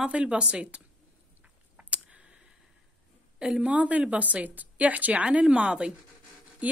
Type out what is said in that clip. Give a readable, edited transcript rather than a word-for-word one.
الماضي البسيط. الماضي البسيط يحكي عن الماضي.